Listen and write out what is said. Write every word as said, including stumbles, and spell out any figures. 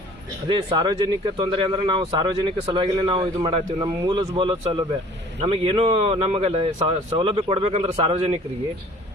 ಅದೇ ಸಾರ್ವಜನಿಕ ತೊಂದರೆ ಅಂದ್ರೆ ನಾವು ಸಾರ್ವಜನಿಕ ಸಲುವಾಗಿನೇ ನಾವು ಇದು ಮಾಡತ್ತೀವಿ. ನಮ್ಮ ಮೂಲ ಮೂಲಭೂತ ಸೌಲಭ್ಯ ನಮಗೇನು ನಮಗೆ ಸೌಲಭ್ಯ ಕೊಡ್ಬೇಕಂದ್ರೆ ಸಾರ್ವಜನಿಕರಿಗೆ.